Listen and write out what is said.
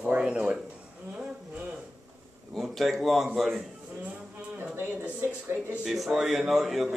Before you know it. It won't take long, buddy. They'll be in the sixth grade this year. Before you know it, you'll be.